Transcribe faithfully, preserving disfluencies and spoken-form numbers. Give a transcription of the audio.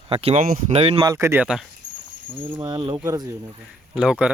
हा की मामू, नवीन माल कधी आता? नवीन माल लवकरच येऊन आता. लवकर.